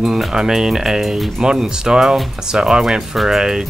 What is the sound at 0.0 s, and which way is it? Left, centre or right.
Speech, centre.